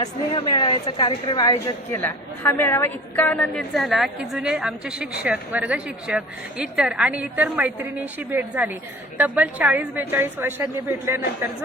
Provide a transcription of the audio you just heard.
स्नेह मेळाव्याचा कार्यक्रम आयोजित केला. हा मेळावा इतका आनंदित झाला की जुने आमचे शिक्षक, वर्ग शिक्षक, इतर आणि इतर मैत्रिणींशी भेट झाली. तब्बल 40-42 वर्षांनी भेटल्यानंतर जो